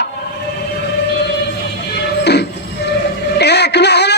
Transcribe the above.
এক না হলে।